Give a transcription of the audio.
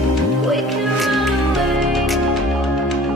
We can run away.